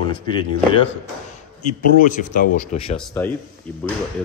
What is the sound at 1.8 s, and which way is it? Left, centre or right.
Speech, left.